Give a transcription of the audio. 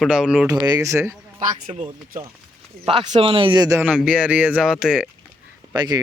ওটাও লোড হয়ে গেছে। পাকছে বহুত, বুঝছো? পাকছে মানে এই যে দেখো না, বিয়ারিয়ে যাওয়াতে পাইকে।